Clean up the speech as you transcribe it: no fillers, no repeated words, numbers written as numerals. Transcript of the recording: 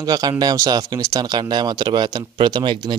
ලංකා කණ්ඩායම සහ ඇෆ්ගනිස්තාන කණ්ඩායම අතර පැවැත්වෙන ප්‍රථම එක්දින.